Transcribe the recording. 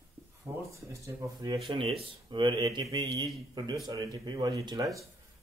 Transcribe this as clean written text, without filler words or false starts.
Fourth step of reaction is where ATP is produced or ATP was utilized.